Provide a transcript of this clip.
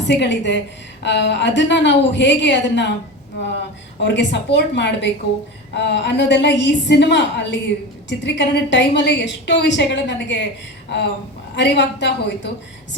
ಆಸೆಗಳಿದೆ, ಅದನ್ನು ನಾವು ಹೇಗೆ ಅದನ್ನು ಅವ್ರಿಗೆ ಸಪೋರ್ಟ್ ಮಾಡಬೇಕು ಅನ್ನೋದೆಲ್ಲ ಈ ಸಿನಿಮಾ ಅಲ್ಲಿ ಚಿತ್ರೀಕರಣ ಟೈಮಲ್ಲೇ ಎಷ್ಟೋ ವಿಷಯಗಳು ನನಗೆ ಅರಿವಾಗ್ತಾ ಹೋಯಿತು.